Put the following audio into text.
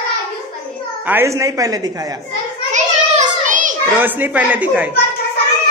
आयुष नहीं पहले दिखाया, रोशनी पहले दिखाई।